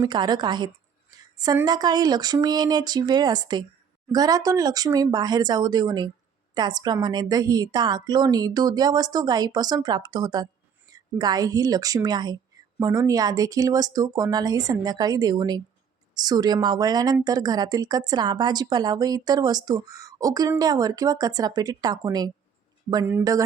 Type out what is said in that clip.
कारक आहेत. संध्याकाळी लक्ष्मी येण्याची वेळ असते. घरातून लक्ष्मी बाहेर जाऊ देऊ नये. त्याचप्रमाणे दही, ताक, लोणी, दूध या वस्तू गायीपासून प्राप्त होतात. गाय ही लक्ष्मी आहे, म्हणून या देखील वस्तू कोणालाही संध्याकाळी देऊ नये. सूर्य मावळल्यानंतर घरातील कचरा, भाजीपाला व इतर वस्तू उकिरड्यावर किंवा कचरापेटीत टाकू नये. बंद.